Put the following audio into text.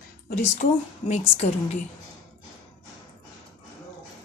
और इसको मिक्स करूँगी।